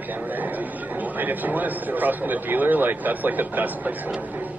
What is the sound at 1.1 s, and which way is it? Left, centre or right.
Speech, right.